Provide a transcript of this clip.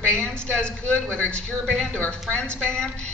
Bands does good, whether it's your band or a friend's band.